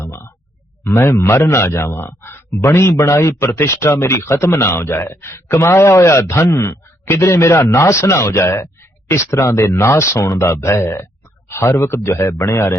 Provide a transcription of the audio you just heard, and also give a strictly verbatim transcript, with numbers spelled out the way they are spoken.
میں مر نہ جاواں، بنی بنائی پرتشٹھا میری ختم نہ ہو جائے، کمایا ہویا دھن کدھرے میرا ناس نہ ہو جائے۔ اس طرح دے ناس ہون دا بھے ہر وقت جو ہے بنیا۔